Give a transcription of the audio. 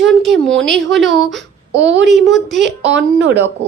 মনে হলো ওরই মধ্যে অন্যরকম।